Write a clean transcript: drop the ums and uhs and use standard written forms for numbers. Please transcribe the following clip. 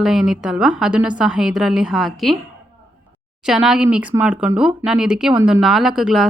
ಏನಿತ್ತಲ್ವ, ಅದನ್ನು ಸಹ ಇದರಲ್ಲಿ ಹಾಕಿ ಚೆನ್ನಾಗಿ ಮಿಕ್ಸ್ ಮಾಡಿಕೊಂಡು ನಾನು ಇದಕ್ಕೆ ಒಂದು 4 ಗ್ಲಾಸ್.